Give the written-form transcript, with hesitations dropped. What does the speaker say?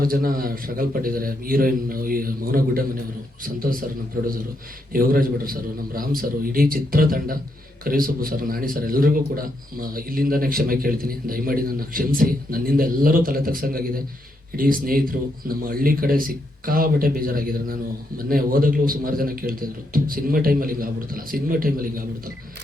ಜನ ಸ್ಟ್ರಗಲ್ ಪಟ್ಟಿದ್ದಾರೆ. ಹೀರೋಯಿನ್ ಮೌನ ಗುಡ್ಡಮನೆಯವರು, ಸಂತೋಷ್ ಸರ್ ನಮ್ಮ ಪ್ರೊಡ್ಯೂಸರು, ಯೋಗರಾಜ್ ಭಟ್ರು ಸರು, ನಮ್ಮ ರಾಮ್ ಸರು, ಇಡೀ ಚಿತ್ರತಂಡ, ಕರಿಸುಬ್ಬು ಸರ್, ನಾಣಿ ಸರ್, ಎಲ್ಲರಿಗೂ ಕೂಡ ಇಲ್ಲಿಂದನೇ ಕ್ಷಮೆ ಕೇಳ್ತೀನಿ. ದಯಮಾಡಿ ನನ್ನ ಕ್ಷಮಿಸಿ. ನನ್ನಿಂದ ಎಲ್ಲರೂ ತಲೆ ತಗ್ಸಂಗಾಗಿದೆ. ಇಡೀ ಸ್ನೇಹಿತರು ನಮ್ಮ ಹಳ್ಳಿ ಕಡೆ ಸಿಕ್ಕಾಪಟ್ಟೆ ಬೇಜಾರಾಗಿದ್ದಾರೆ. ನಾನು ಮೊನ್ನೆ ಹೋದಾಗಲೂ ಸುಮಾರು ಜನ ಕೇಳ್ತಿದ್ರು, ಸಿನಿಮಾ ಟೈಮಲ್ಲಿ ಹಿಂಗೆ ಆಗ್ಬಿಡ್ತಲ್ಲ, ಸಿನಿಮಾ ಟೈಮಲ್ಲಿ ಹಿಂಗೆ ಆಗ್ಬಿಡ್ತಲ್ಲ.